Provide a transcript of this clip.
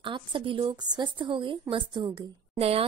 आप सभी लोग स्वस्थ होंगे, मस्त होंगे। नया।